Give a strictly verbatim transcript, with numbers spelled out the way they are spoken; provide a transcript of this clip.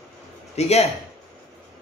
ठीक है।